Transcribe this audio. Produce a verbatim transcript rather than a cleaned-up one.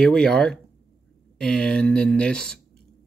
Here we are, and in this